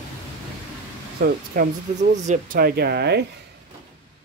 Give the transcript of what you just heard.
So it comes with this little zip tie guy.